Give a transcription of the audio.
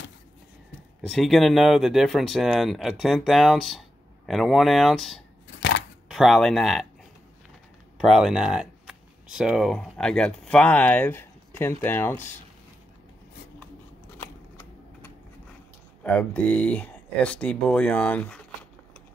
Is he going to know the difference in a 10th ounce and a 1 ounce? Probably not. Probably not. So I got 5 10th ounce of the SD Bullion.